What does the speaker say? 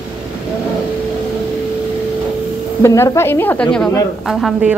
Benar Pak, ini hotelnya Bapak? Alhamdulillah.